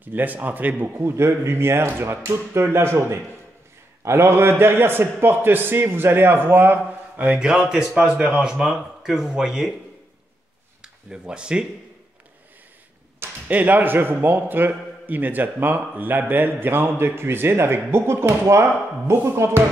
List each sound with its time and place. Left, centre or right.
0.0 s a man's voice: right
7.2 s speech: centre
10.8 s speech: centre
13.5 s a man's voice: right